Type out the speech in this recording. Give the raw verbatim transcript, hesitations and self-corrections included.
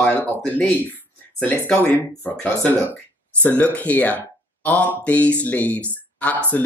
Of the leaf. So let's go in for a closer look. So look here, aren't these leaves absolutely